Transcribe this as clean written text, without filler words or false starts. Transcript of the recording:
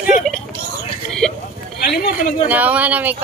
Kalimutan mag Nauma na may.